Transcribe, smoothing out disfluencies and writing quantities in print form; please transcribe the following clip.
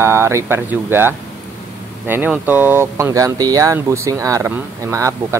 repair juga. Nah, ini untuk penggantian bushing arm, maaf bukan